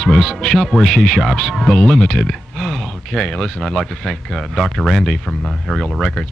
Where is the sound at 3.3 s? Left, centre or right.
Centre.